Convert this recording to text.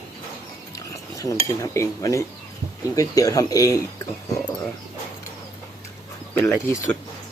ขนมจีนทำเอง วันนี้ กินก๋วยเตี๋ยวทำเองอีกโอ้โห เป็นอะไรที่สุด